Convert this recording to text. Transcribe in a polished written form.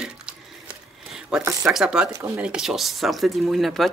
Want als ik straks naar buiten kom, ben ik een jos. Snap je? Die moet naar buiten.